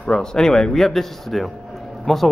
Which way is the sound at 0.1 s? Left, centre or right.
Centre.